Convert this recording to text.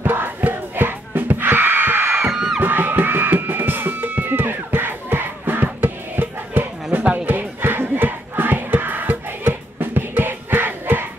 ลูกเต้าอีกยิ่ง